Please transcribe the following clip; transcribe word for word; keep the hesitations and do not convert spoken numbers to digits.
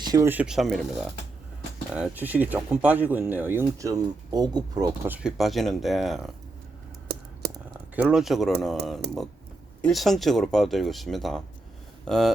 시월 십삼 일입니다. 주식이 조금 빠지고 있네요. 영 점 오구 퍼센트 코스피 빠지는데, 아, 결론적으로는 뭐 일상적으로 받아들이고 있습니다. 어,